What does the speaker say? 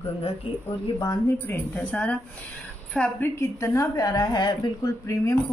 गंगा की। और ये बांधनी प्रिंट है, सारा फैब्रिक कितना प्यारा है, बिल्कुल प्रीमियम।